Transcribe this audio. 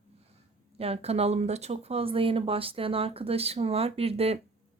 Yani kanalımda çok fazla yeni başlayan arkadaşım var. Bir de